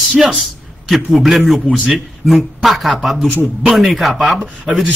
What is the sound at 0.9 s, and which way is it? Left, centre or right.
A man's voice, centre.